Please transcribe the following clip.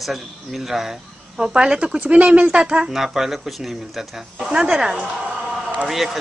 पैसा मिल रहा है। और पहले तो कुछ भी नहीं मिलता था। ना, पहले कुछ नहीं मिलता था। कितना दे रहा है? अभी एक।